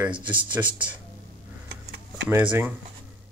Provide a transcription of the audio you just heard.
It's just amazing.